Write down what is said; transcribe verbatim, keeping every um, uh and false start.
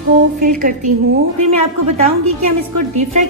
को फिल करती हूँ, फिर मैं आपको बताऊंगी कि हम इसको डीप फ्राई।